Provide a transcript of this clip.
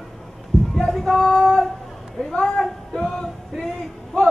Ready, 1, 2, 3, 4.